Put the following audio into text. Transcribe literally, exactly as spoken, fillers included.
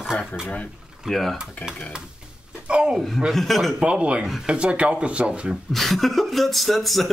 Crackers, right? Yeah. Okay, good. Oh, it's like bubbling. It's like Alka-Seltzer. that's that's.